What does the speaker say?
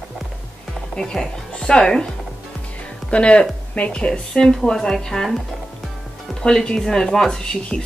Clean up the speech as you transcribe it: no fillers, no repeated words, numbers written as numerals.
Okay, so I'm gonna make it as simple as I can. Apologies in advance if she keeps